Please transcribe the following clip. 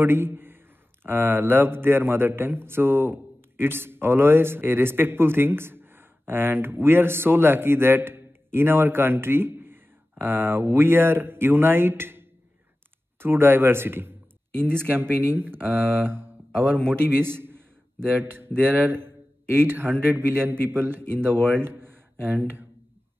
Love their mother tongue. So it's always a respectful thing, and we are so lucky that in our country we are unite through diversity. In this campaigning, our motive is that there are 800 billion people in the world and